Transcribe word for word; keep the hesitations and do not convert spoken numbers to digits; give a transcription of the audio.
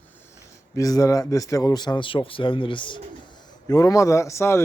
Bizlere destek olursanız çok seviniriz. Yoruma da sadece